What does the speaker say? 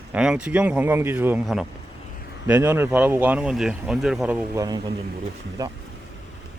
양양 직영 관광지 조성 산업. 내년을 바라보고 하는 건지 언제를 바라보고 하는 건지 모르겠습니다.